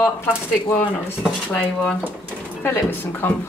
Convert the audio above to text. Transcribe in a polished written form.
Plastic one, or this is a clay one. Fill it with some compost.